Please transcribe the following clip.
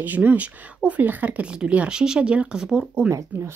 تعجنوهش. وفي الآخر كتزيدوا ليه رشيشه ديال القزبر ومعدنوس.